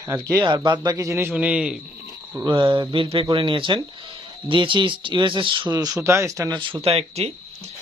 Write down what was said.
আর কি। আর বাদ বাকি জিনিস উনি বিল পে করে নিয়েছেন। দিয়েছি ইউএসএস সুতা, স্ট্যান্ডার্ড সুতা একটি।